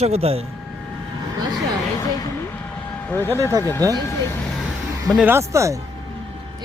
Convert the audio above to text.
কোথায়? বাসা এই যে এখানে। ও, এখানেই থাকেন? হ্যাঁ, এই যে এখানে। মানে রাস্তায়?